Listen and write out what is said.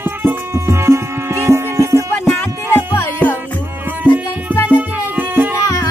किसमिस बना दे।